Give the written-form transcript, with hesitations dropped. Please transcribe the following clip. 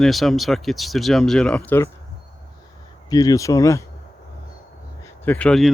Sarımsak yetiştireceğimiz yere aktarıp bir yıl sonra tekrar yine.